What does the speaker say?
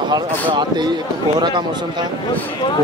पहाड़ अब आते ही एक तो कोहरा का मौसम था।